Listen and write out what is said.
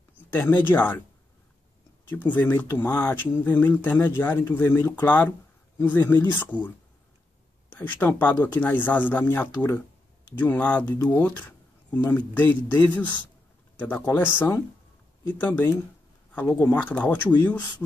Intermediário. Tipo um vermelho tomate, um vermelho intermediário entre um vermelho claro e um vermelho escuro. Está estampado aqui nas asas da miniatura de um lado e do outro o nome Daredevils, que é da coleção, e também a logomarca da Hot Wheels.